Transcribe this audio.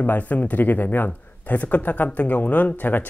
말씀을 드리게 되면 데스크탑 같은 경우는 제가